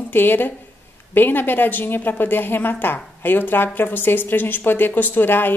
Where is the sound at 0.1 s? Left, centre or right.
Left.